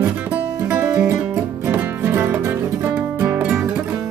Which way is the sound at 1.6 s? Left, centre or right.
Right.